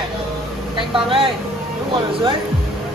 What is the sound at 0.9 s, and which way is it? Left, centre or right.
Speech, right.